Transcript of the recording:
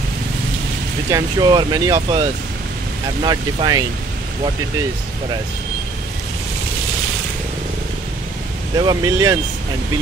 Which I'm sure many of us have not defined what it is for us. There were millions and billions.